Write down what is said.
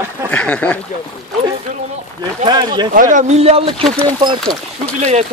Yeter yeter. Aga milyarlık köpeğin farkı. Şu bile yeter.